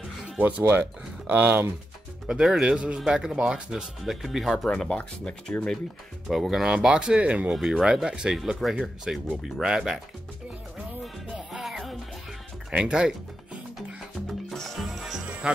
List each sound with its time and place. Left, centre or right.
0.4 s speech: right
2.2 s speech: centre
2.6 s speech: centre
4.0 s speech: centre
4.6 s speech: centre
4.9 s speech: left
6.2 s speech: centre
6.7 s speech: centre
7.8 s speech: centre
8.6 s speech: centre
9.1 s speech: centre
12.7 s speech: centre
14.2 s music: centre
15.4 s speech: centre